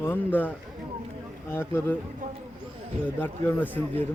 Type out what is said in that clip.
Onun da ayakları dert görmesin diyelim.